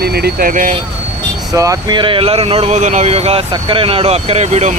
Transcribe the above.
ನಡೀತಾ ಇದೆ. ಸೊ ಆತ್ಮೀಯರೇ, ಎಲ್ಲರೂ ನೋಡ್ಬೋದು, ನಾವಿವಾಗ ಸಕ್ಕರೆ ನಾಡು ಅಕ್ಕರೆ ಬೀಡು.